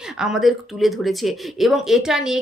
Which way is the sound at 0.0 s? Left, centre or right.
Centre.